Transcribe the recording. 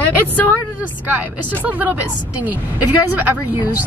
It's so hard to describe. It's just a little bit stingy. If you guys have ever used